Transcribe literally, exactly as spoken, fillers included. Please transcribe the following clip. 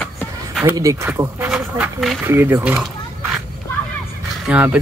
भाई, ये देख सको, ये देखो यहाँ पे।